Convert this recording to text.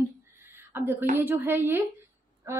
अब देखो ये जो है ये।